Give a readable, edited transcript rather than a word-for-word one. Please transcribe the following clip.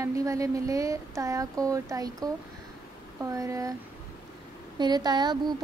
Family वाले मिले, ताया को और ताई को। और मेरे ताया अबू।